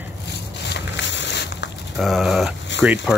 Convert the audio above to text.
Great part.